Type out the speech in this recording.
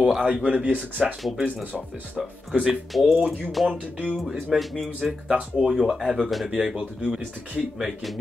Or are you going to be a successful business off this stuff? Because if all you want to do is make music, that's all you're ever going to be able to do, is to keep making